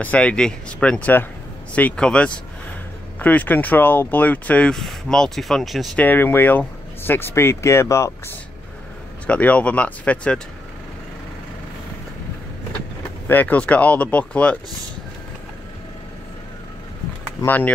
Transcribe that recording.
Mercedes Sprinter seat covers, cruise control, Bluetooth, multifunction steering wheel, 6-speed gearbox. It's got the overmats fitted. Vehicle's got all the booklets, manual.